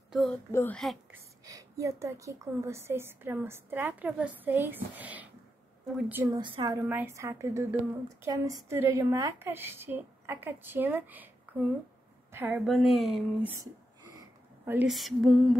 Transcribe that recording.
Dodorex. E eu tô aqui com vocês para mostrar para vocês o dinossauro mais rápido do mundo, que é a mistura de uma acatina com Carbonemys. Olha esse bumbum.